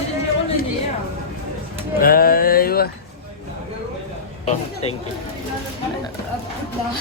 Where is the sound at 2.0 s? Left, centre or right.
Left.